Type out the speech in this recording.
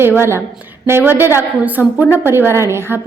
देवाला नैवेद्य दाखवून संपूर्ण परिवाराने हा.